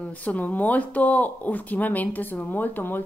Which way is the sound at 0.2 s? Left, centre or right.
Left.